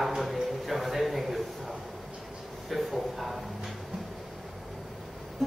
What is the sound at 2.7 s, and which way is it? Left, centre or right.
Speech, centre.